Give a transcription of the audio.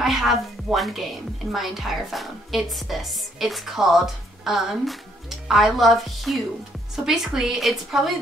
I have one game in my entire phone. It's this. It's called I Love Hue. So basically, it's probably